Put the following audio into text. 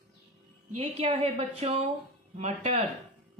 ये क्या है बच्चों? मटर।